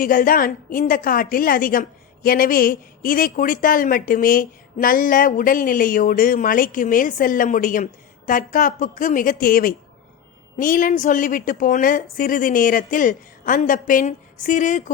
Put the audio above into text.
தான் இந்த காட்டில் அதிகம். எனவே இதை குடித்தால் மட்டுமே நல்ல உடல்நிலையோடு மலைக்கு மேல் செல்ல முடியும். தற்காப்புக்கு மிக தேவை. நீலன் சொல்லிவிட்டு போன சிறிது நேரத்தில் அந்த பெண் சிறு